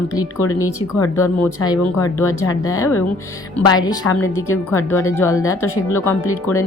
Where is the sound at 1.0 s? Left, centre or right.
Left.